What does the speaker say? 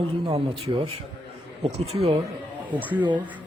Olduğunu anlatıyor, okutuyor, okuyor.